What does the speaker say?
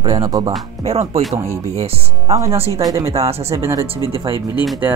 Ano pa ba? Meron po itong ABS. Ang kanyang seat height ay may taas sa 775 mm.